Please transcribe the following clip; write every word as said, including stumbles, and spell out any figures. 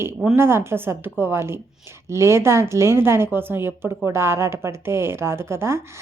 ఉన్న దాంట్లో సర్దుకోవాలి. లేదా లేని దానికోసం ఎప్పుడు కూడా ఆరాటపడితే రాదు కదా.